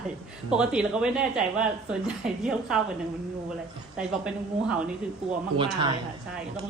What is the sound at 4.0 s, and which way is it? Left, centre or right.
Speech, centre.